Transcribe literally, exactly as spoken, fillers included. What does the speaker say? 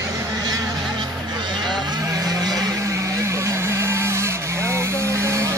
Uh, I don't know if he's gonna make it. Go, go, go.